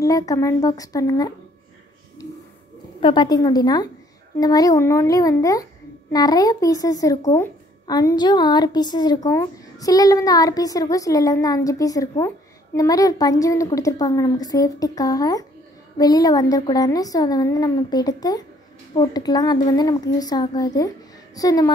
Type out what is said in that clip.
இல்லை comment box பண்ணுங்கள். இப்போ பார்த்திங்க அப்படின்னா இந்த மாதிரி ஒன்று ஒன்றுலேயும் வந்து நிறைய பீசஸ் இருக்கும். 5 6 பீசஸ் இருக்கும். சிலதில் வந்து 6 பீஸ் இருக்கும், சிலதில் வந்து 5 பீஸ் இருக்கும். இந்த மாதிரி ஒரு பஞ்சு வந்து கொடுத்துருப்பாங்க நமக்கு சேஃப்டிக்காக, வெளியில் வந்துடக்கூடாதுன்னு. ஸோ அதை வந்து நம்ம இப்போ எடுத்து போட்டுக்கலாம். அது வந்து நமக்கு யூஸ் ஆகாது. ஸோ இந்த மாதிரி.